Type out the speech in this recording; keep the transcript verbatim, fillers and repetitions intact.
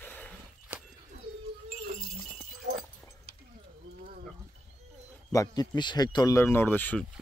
Bak gitmiş Hektorların orada şu.